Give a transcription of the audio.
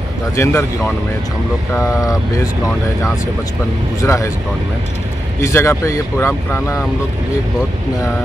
Rajendra ground में, जो हम लोग का बेस ग्राउंड है, जहाँ से बचपन गुजरा है इस ग्राउंड में, इस जगह पे ये प्रोग्राम कराना हम लोग के लिए बहुत।